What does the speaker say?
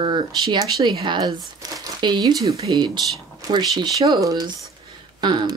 She actually has a YouTube page where she shows